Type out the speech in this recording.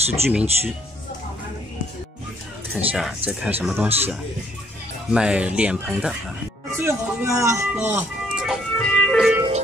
是居民区。看一下在看什么东西啊？卖脸盆的啊。最好的啊。